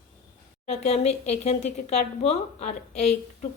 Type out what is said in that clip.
এটাকে আমি এখান থেকে কাটবো আর এইটুকু।